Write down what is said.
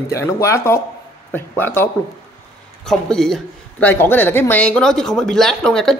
Trạng nó quá tốt. Đây, quá tốt luôn, không có gì. Đây còn cái này là cái men của nó chứ không phải bị lát đâu nha các.